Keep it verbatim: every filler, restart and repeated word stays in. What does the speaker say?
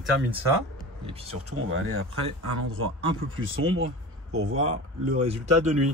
On termine ça, et puis surtout on va aller après à un endroit un peu plus sombre pour voir le résultat de nuit.